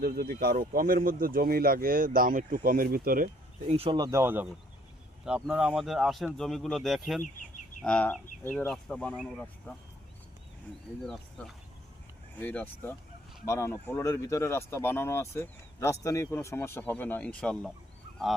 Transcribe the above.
যদি কারো কমের মধ্যে জমি লাগে, দাম একটু কমের ভিতরে, তো ইনশাল্লাহ দেওয়া যাবে। তা আপনারা আমাদের আসেন, জমিগুলো দেখেন। এই যে রাস্তা বানানো রাস্তা, এই যে রাস্তা, এই রাস্তা বানানো, প্লটের ভিতরে রাস্তা বানানো আছে। রাস্তা নিয়ে কোনো সমস্যা হবে না ইনশাল্লাহ।